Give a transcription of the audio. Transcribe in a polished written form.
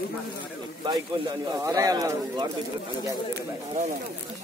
बाइकको अनि घरभित्र थन्क्याएको थिएन भाइ।